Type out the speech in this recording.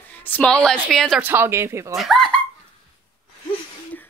Small lesbians or tall gay people?